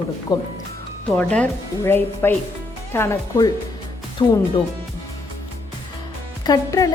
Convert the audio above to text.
கொடுக்கும். தொடர் உழைப்பை தனக்குள் தூண்டும். கற்றல்.